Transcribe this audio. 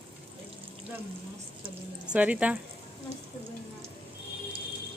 એકદમ મસ્ત. સરિતા? મસ્ત બન્યા.